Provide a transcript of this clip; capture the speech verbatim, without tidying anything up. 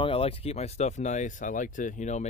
I like to keep my stuff nice. I like to, you know, make